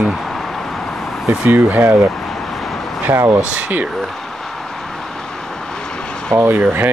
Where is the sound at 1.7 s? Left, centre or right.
Right.